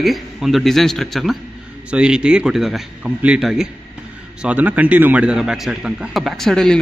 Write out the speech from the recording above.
ಒಂದು ಡಿಸೈನ್ ಸ್ಟ್ರಕ್ಚರ್ನ ಸೊ ಈ ರೀತಿಯಾಗಿ ಕೊಟ್ಟಿದ್ದಾರೆ ಕಂಪ್ಲೀಟಾಗಿ. ಸೊ ಅದನ್ನು ಕಂಟಿನ್ಯೂ ಮಾಡಿದ್ದಾರೆ ಬ್ಯಾಕ್ ಸೈಡ್ ತನಕ. ಬ್ಯಾಕ್ ಸೈಡಲ್ಲಿ.